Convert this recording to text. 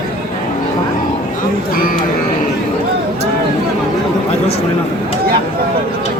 শোনে না।